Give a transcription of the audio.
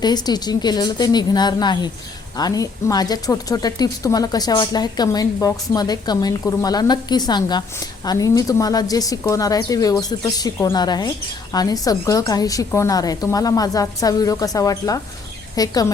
ते स्टिचिंग केलेलं ते निघणार नाही. आणि माझ्या छोट्या छोट्या टिप्स तुम्हाला कशा वाटल्या हे कमेंट बॉक्समध्ये कमेंट करून मला नक्की सांगा. आणि मी तुम्हाला जे शिकवणार आहे ते व्यवस्थितच शिकवणार आहे आणि सगळं काही शिकवणार आहे. तुम्हाला माझा आजचा व्हिडिओ कसा वाटला हे कमेंट.